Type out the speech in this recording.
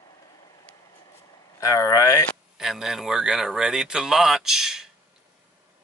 All right, and then we're gonna ready to launch.